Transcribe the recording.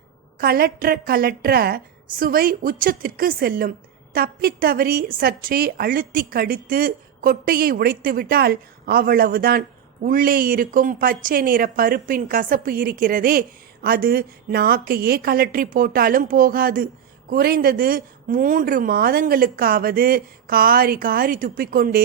கலற்ற கலற்ற சுவை உச்சத்திற்கு செல்லும். தப்பித் தவறி சற்றே அழுத்தி கடித்து கொட்டையை உடைத்துவிட்டால் அவ்வளவுதான். உள்ளே இருக்கும் பச்சை நிற பருப்பின் கசப்பு இருக்கிறதே, அது நாக்கையே கழற்றி போட்டாலும் போகாது. குறைந்தது 3 மாதங்களுக்காவது காரி காரி துப்பிக்கொண்டே.